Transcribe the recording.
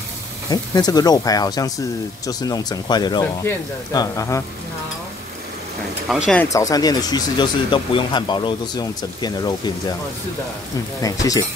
哎，那这个肉排好像是就是那种整块的肉哦。整片的，对。嗯啊哈。你好。好像现在早餐店的趋势就是都不用汉堡肉，都是用整片的肉片这样。哦，是的。嗯，哎，谢谢。